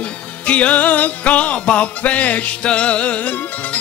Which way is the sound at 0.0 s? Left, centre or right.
Left.